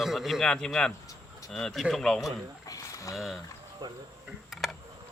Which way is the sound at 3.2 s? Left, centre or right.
Centre.